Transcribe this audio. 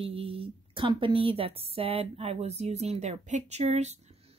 The company that said I was using their pictures.